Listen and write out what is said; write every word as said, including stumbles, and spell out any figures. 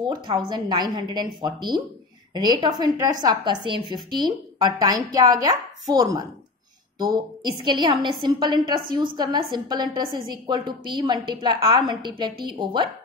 Four thousand nine hundred and fourteen, rate of interest आपका same fifteen और time क्या आ गया? Four month. तो इसके लिए हमने simple interest use करना। Simple interest is equal to P multiply R multiply T over।